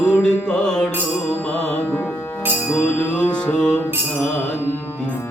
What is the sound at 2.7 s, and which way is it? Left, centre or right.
Music, centre.